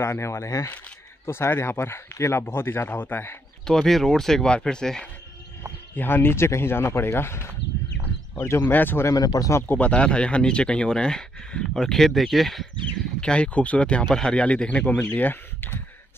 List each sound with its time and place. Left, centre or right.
0.0 s speech: left
3.6 s speech: centre
5.9 s speech: left
9.1 s speech: left
9.5 s speech: left
9.8 s speech: centre
12.8 s speech: centre